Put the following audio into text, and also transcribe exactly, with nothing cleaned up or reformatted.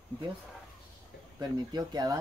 Dios permitió que Adán